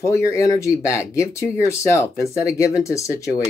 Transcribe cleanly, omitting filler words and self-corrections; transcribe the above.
Pull your energy back. Give to yourself instead of giving to situations.